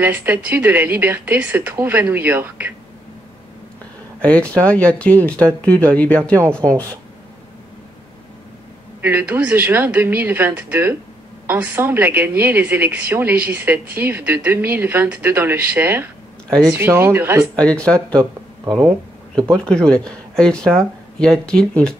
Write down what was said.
La Statue de la Liberté se trouve à New York. Alexa, y a-t-il une statue de la liberté en France? Le 12 juin 2022, Ensemble a gagné les élections législatives de 2022 dans le Cher, Alexa, top. Pardon, c'est pas ce que je voulais. Alexa, y a-t-il une